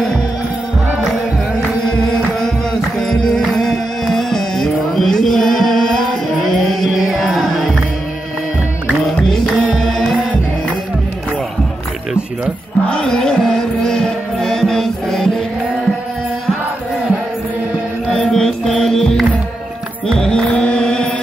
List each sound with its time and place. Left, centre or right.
1.9 s music: centre
9.3 s music: centre
12.9 s music: centre
18.1 s music: centre